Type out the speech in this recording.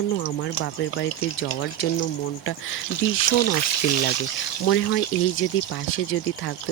আমার বাপের বাড়িতে যাওয়ার জন্য মনটা ভীষণ অস্থির লাগে। মনে হয় এই যদি পাশে যদি থাকতো।